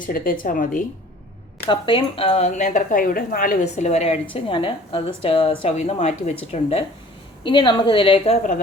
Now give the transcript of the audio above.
എടുത്തേച്ചാൽ മതി. കപ്പയും നേന്ത്രക്കായൂടെ 4 വിസിൽ വരെ അടിച്ച് ഞാൻ അത് സ്റ്റവിൽ നിന്ന് മാറ്റി വെച്ചിട്ടുണ്ട്. ഇനി നമുക്കിതിലേക്ക്